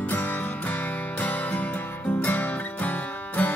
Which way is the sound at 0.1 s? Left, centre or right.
Left.